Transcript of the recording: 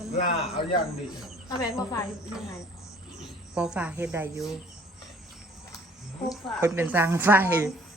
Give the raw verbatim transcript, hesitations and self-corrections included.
ล่าเอาอย่างดี เอาแบบพอฝ่ายยังไง พอฟ้าเฮ็ดได้อยู่ คนเป็นสร้างไฟ